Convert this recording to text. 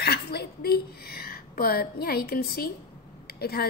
lately, but yeah, you can see it has.